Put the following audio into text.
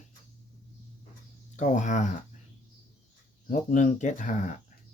95 61 75